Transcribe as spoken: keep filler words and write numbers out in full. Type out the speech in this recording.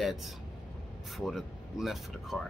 For the length of the car.